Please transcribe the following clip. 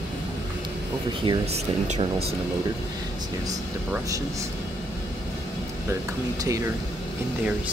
Over here is the internals of the motor. So there's the brushes, the commutator. In there you